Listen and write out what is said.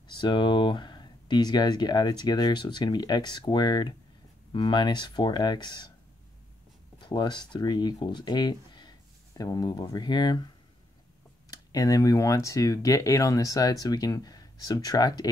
So these guys get added together, so it's going to be x squared minus 4x plus 3 equals 8. Then we'll move over here. And then we want to get 8 on this side so we can subtract